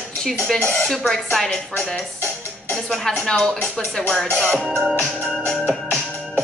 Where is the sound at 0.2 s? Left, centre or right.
Centre.